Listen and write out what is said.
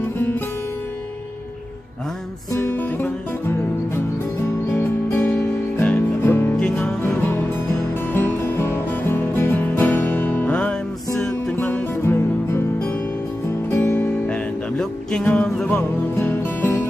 I'm sitting by the river and I'm looking on the water. I'm sitting by the river and I'm looking on the water.